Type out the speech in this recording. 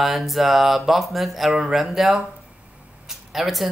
And Bournemouth, Aaron Ramsdale. Everton,